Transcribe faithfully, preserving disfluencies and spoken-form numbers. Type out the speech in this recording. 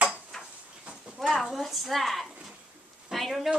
Wow, what's that? I don't know.